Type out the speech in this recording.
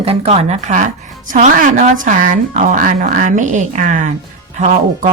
กันก่อนนะคะชออ่านอฉันออ่านออานไม่เอกอ่านทออุก